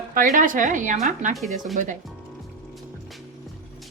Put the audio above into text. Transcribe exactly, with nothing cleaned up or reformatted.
તળ્યા છે એ આમાં નાખી દેશું બધાય.